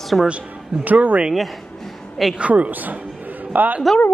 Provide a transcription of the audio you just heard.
Customers during a cruise. Though.